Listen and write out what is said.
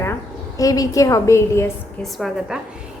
AVK hobby ಐಡಿಯಾಸ್ಗೆ ಸ್ವಾಗತ.